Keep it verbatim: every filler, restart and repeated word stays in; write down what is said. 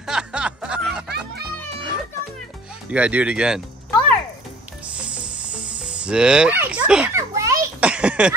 You gotta do it again. Hard. Six. Hey, don't get away.